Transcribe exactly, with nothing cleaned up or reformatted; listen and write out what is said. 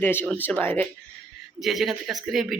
দেশ এবং দেশের বাইরে যে যেখান থেকে আজকের এই।